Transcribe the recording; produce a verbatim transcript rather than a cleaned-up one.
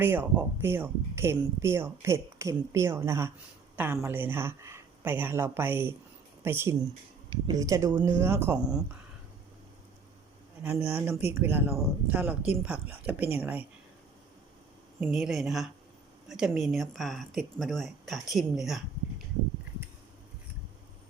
ปรี้ยวออกเปรี้ยวเค็มเปรี้ยวเผ็ดเค็มเปรี้ยวนะคะ ตามมาเลยนะคะ ไปค่ะเราไปไปชิม หรือจะดูเนื้อของ นะเนื้อน้ำพริกเวลาเราถ้าเราจิ้มผักเราจะเป็นอย่างไร อย่างนี้เลยนะคะ ก็จะมีเนื้อปลาติดมาด้วยค่ะชิมเลยค่ะ